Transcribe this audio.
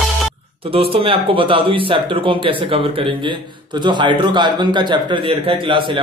तो दोस्तों मैं आपको बता दूं इस चैप्टर को हम कैसे कवर करेंगे। तो जो हाइड्रोकार्बन का चैप्टर दे रखा है क्लास